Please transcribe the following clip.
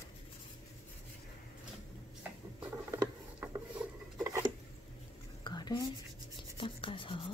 이거를 닦아서.